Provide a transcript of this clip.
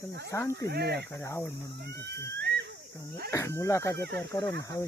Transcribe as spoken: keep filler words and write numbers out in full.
તમને શાંતિ જ મળ્યા કરે. આવડમાનું મંદિર છે, તો મુલાકાત એકવાર કરો ને હવે.